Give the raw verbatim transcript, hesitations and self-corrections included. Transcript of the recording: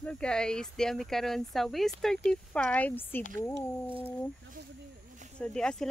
Hello guys, di ami karon sa West thirty-five Cebu. So di sila.